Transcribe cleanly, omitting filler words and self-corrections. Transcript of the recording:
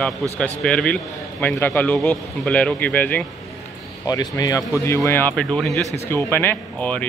आपको इसका spare wheel, Mahindra का लोगो, बोलेरो की बैजिंग, और इसमें ही आपको दिए हुए हैं यहाँ पे डोर हिंजेस, इसके ओपन है। और।